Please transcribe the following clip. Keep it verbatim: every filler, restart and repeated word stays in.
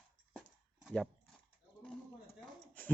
Yap.